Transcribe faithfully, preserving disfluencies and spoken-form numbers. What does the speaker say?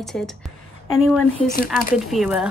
Anyone who's an avid viewer.